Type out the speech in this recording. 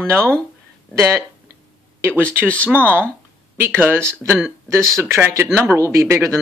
Know that it was too small because this subtracted number will be bigger than